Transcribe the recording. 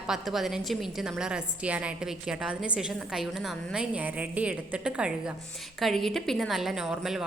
10-15 minute നമ്മൾ rest ചെയ്യാനായിട്ട് വെക്കുക കേട്ടോ. അതിനുശേഷം കൈ കൊണ്ട് നന്നായി ഞെരടി എടുത്തിട്ട് കഴുകുക. കഴുകിയിട്ട് പിന്നെ നല്ല നോർമൽ